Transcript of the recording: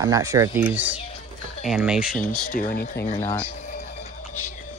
I'm not sure if these animations do anything or not.